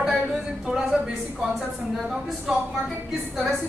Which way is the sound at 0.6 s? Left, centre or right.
Centre.